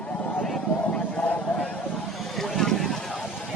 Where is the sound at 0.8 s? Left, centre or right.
Left.